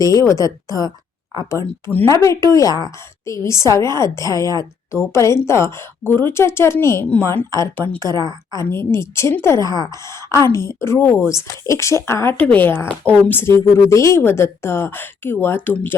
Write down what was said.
देवदत्त. आपण पुन्हा भेटूया 23व्या अध्यायात. तोपर्यंत गुरुच्या चरणी मन अर्पण करा आणि निश्चिंत राहा आणि रोज 108 वेळा ओम श्री गुरुदेव दत्त किंवा तुमच्या.